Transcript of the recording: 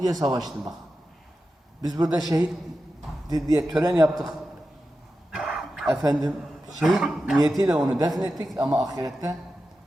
Diye savaştı bak. Biz burada şehittir diye tören yaptık. Efendim şehit niyetiyle onu defnettik ama ahirette.